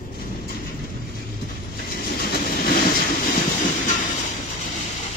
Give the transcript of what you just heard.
(no speech)